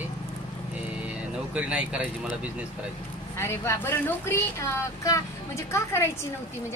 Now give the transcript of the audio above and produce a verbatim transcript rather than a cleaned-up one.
ए, नोकरी नाही करायची, मला बिझनेस करायची. अरे वा, बरं, नोकरी अं, का म्हणजे का करायची नव्हती म्हणजे?